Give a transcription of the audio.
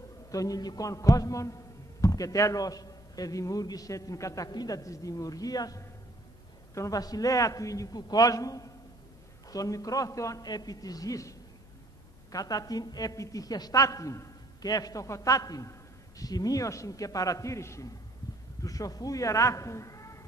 Των υλικών κόσμων και τέλος εδημιούργησε την κατακλείδα της δημιουργίας, τον βασιλέα του υλικού κόσμου, τον μικρό Θεόν επί της γης, κατά την επιτυχεστάτην και ευστοχοτάτην σημείωσην και παρατήρησην του σοφού ιεράρχου.